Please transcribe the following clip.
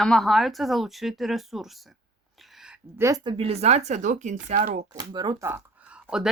Намагаються залучити ресурси. Дестабілізація до кінця року. Беру так.